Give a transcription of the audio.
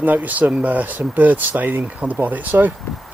Noticed some bird staining on the bonnet, so.